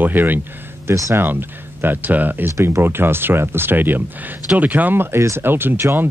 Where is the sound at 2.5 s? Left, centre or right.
Right.